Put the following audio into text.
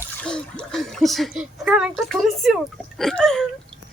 Kanang ta thari sio.